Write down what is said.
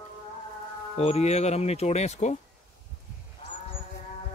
और ये अगर हम निचोड़ें इसको।